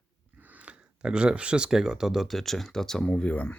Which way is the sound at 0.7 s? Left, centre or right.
Centre.